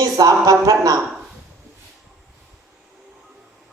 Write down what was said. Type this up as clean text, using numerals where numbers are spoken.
3,000 พระนาม